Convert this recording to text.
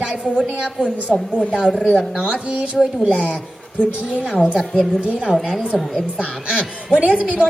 ไดฟู้ดนะคะคุณสมบูรณ์ดาวเรืองเนาะที่ช่วยดูแลพื้นที่ให้เราจัดเตรียมพื้นที่ให้เรานะในส่วนของ M3 อ่ะวันนี้จะมีตัว